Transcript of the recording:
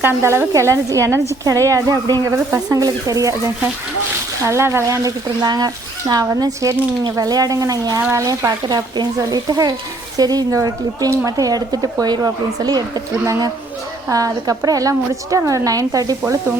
அந்த அளவுக்கு எனர்ஜி கிடையாது அப்படிங்கிறது பசங்களுக்கு தெரியாதுங்க. நல்லா விளையாண்டுக்கிட்டு இருந்தாங்க. நான் வந்து சரி நீங்கள் விளையாடுங்க, நான் என் வேலையை பார்க்குறேன் அப்படின்னு சொல்லிட்டு சரி இந்த ஒரு கிளிப்பிங் மட்டும் எடுத்துகிட்டு போயிடுவோம் அப்படின்னு சொல்லி எடுத்துகிட்டு இருந்தாங்க. அதுக்கப்புறம் எல்லாம் முடிச்சுட்டு 9:30 போல்.